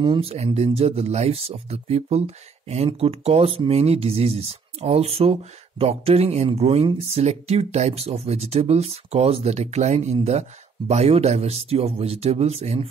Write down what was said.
Hormones endanger the lives of the people and could cause many diseases. Also, doctoring and growing selective types of vegetables cause the decline in the biodiversity of vegetables and